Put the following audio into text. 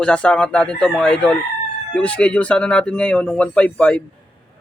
Sasangat natin to mga idol. Yung schedule sana natin ngayon, nung 155.